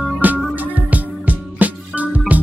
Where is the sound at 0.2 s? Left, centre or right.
Right.